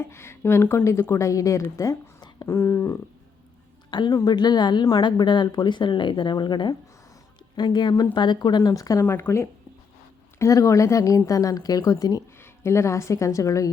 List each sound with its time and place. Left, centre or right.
0.0 s speech: left
1.1 s a woman's voice: left
3.9 s a woman's voice: left
8.7 s a woman's voice: left
9.0 s a woman's voice: left
12.4 s a woman's voice: left